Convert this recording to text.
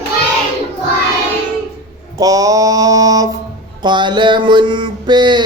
ഖാഫ് ഖലമുൻ.